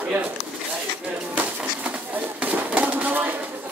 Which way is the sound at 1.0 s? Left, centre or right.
Right.